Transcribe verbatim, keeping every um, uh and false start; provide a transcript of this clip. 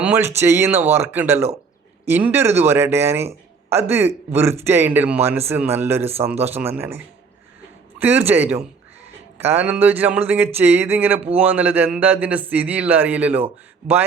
നമ്മൾ ചെയ്യുന്ന വർക്കുണ്ടല്ലോ, എന്റെ ഒരു ഇത് പറയട്ടെ ഞാൻ, അത് വൃത്തിയായിട്ട് മനസ്സിന് നല്ലൊരു സന്തോഷം തന്നെയാണ് തീർച്ചയായിട്ടും. കാരണം എന്താ വെച്ചാൽ നമ്മളിതിങ്ങനെ ചെയ്തിങ്ങനെ പോകാന്നുള്ളത് എന്താ ഇതിന്റെ സ്ഥിതിയുള്ള അറിയില്ലല്ലോ.